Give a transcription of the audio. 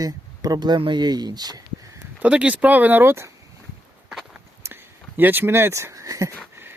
Проблеми є інші. То такі справи, народ. Ячмінець.